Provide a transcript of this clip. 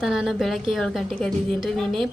ನಾನು ಬೆಳಗ್ಗೆ 7 ಗಂಟೆಗೆ ಎದ್ದಿದ್ದೀನಿ ರೀ. ನಿನ್ನೆ.